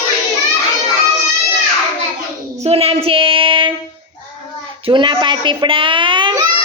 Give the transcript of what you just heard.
શું નામ છે? જૂના પાંચ પીપળા.